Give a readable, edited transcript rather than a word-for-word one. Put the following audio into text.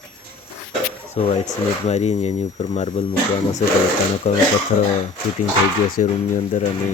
સો white cement મારી એની ઉપર marble મૂકવાનો છે. તો ઘણો ઘણો પથ્થર ફિટિંગ થઈ ગયો છે રૂમની અંદર અને.